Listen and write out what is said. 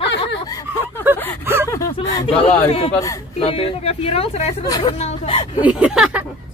Enggak lah, itu kan nanti Video YouTube viral, seru terkenal.